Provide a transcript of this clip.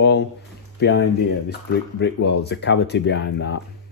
Wall behind here, this brick wall, there's a cavity behind that.